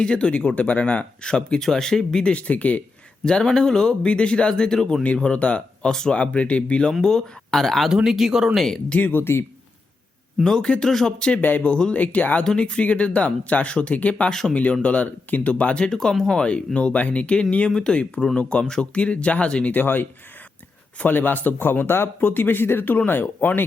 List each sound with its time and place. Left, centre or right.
0.0 s speech: left
2.3 s speech: left
3.2 s speech: centre
5.9 s speech: centre
6.1 s speech: left
7.0 s speech: centre
7.9 s speech: centre
8.5 s speech: centre
8.9 s speech: left
9.1 s speech: left
10.4 s speech: centre
15.9 s speech: centre
16.5 s speech: left
19.8 s speech: left